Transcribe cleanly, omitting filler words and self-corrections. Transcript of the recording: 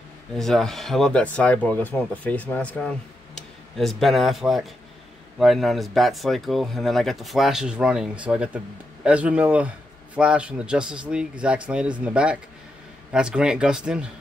I love that Cyborg. That's one with the face mask on. There's Ben Affleck riding on his Batcycle, and then I got the Flashes running. So I got the Ezra Miller Flash from the Justice League. Zack Snyder's in the back. That's Grant Gustin.